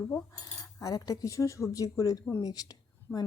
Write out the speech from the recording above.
আর একটা কিছু সবজি করে দেবো মিক্সড। মানে।